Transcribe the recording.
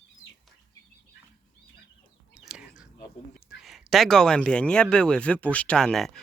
Te gołębie nie były wypuszczane.